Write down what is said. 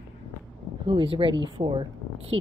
Who is ready for kitty?